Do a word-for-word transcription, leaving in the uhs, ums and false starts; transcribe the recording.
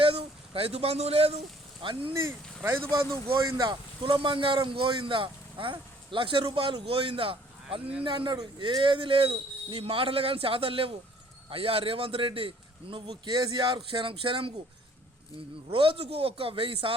లేదు, రైతు బంధువు లేదు, అన్నీ రైతు బంధువు గోయిందా, తులం బంగారం గోయిందా, ఆ? లక్ష రూపాయలు గోయిందా, అన్నీ అన్నాడు. ఏది లేదు, నీ మాటలు కానీ శాతం లేవు. అయ్యా రేవంత్ రెడ్డి, నువ్వు కేసీఆర్ క్షణం క్షణంకు రోజుకు ఒక వెయ్యి సార్లు.